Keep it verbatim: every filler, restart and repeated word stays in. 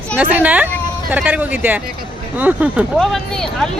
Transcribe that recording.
ನಸ್ರಿನ, ತರಕಾರಿಗೆ ಹೋಗಿದ್ದೆ? ಹೋಗ್ಬನ್ನಿ ಅಲ್ಲಿ.